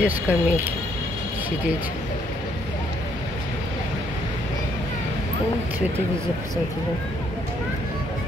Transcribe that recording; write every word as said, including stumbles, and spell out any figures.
Скамейки сидеть. Цветы везде посадили.